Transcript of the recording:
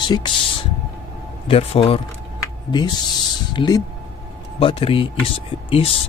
6. Therefore, this lead battery is